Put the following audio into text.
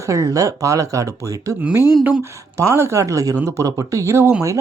பாலக்காடு போயிட்டு மீண்டும் பாலக்காட்டில் இருந்து புறப்பட்டு இரவு.